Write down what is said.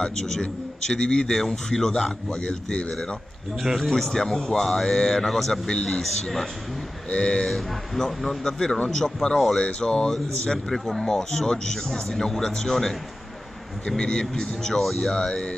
Ci divide un filo d'acqua che è il Tevere, no? Certo. Per cui stiamo qua, è una cosa bellissima. No, davvero non c'ho parole, sono sempre commosso. Oggi c'è questa inaugurazione che mi riempie di gioia.